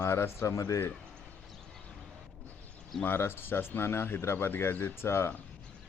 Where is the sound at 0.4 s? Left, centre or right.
Left.